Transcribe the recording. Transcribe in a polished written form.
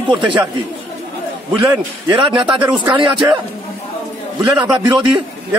করতেছে আর কি, বুঝলেন? এরা নেতাদের উস্কানি আছে, বুঝলেন? আমরা বিরোধী।